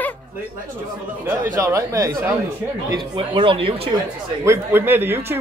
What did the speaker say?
Let's do have a little No, it's all right, mate. We're on YouTube. We've made a YouTube.